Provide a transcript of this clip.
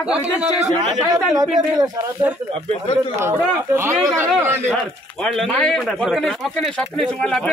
Reject చేసినట్టు కాగితాలు ఇప్పిండి. ఇప్పుడు సిఐ గారు ఒక్క నిమిషం, వాళ్ళ.